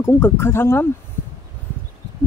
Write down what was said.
Cũng cực thân lắm.